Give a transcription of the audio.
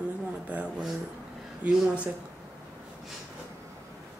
It's not a bad word. You want to.